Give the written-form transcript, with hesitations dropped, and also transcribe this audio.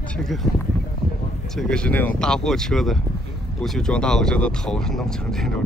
这个是那种大货车的，不去装大货车的头，弄成这种。